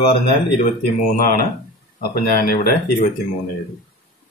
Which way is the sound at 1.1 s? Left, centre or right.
Left.